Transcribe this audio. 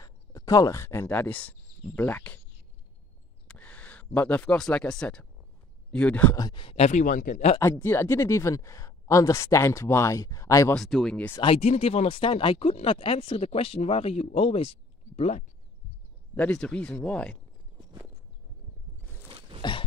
color, and that is black. But of course, like I said, everyone can. I didn't even understand why I was doing this. I didn't even understand. I could not answer the question, why are you always black? That is the reason why.